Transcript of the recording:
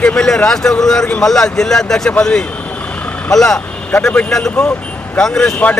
MLA Raj Thakur గారికి మళ్ళా జిల్లా అధ్యక్ష పదవి మళ్ళా కట్టబెట్టినందుకు కాంగ్రెస్ పార్టీ.